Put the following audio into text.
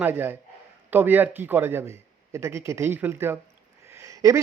যায়, তবে আর কি করা যাবে, এটাকে কেটেই ফেলতে হবে। এ।